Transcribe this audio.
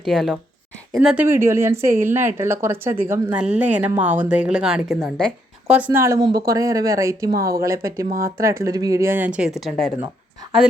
പറ്റിയാലോ. ഇന്നത്തെ വീഡിയോയിൽ ഞാൻ സെയിലിനായിട്ടുള്ള കുറച്ചധികം നല്ല ഇനം മാവും തൈകൾ കാണിക്കുന്നുണ്ട്. കുറച്ച് നാൾ മുമ്പ് കുറേയേറെ വെറൈറ്റി മാവുകളെ പറ്റി മാത്രമായിട്ടുള്ളൊരു വീഡിയോ ഞാൻ ചെയ്തിട്ടുണ്ടായിരുന്നു. അതിൽ